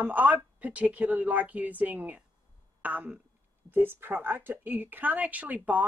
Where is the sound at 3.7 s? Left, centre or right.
Right.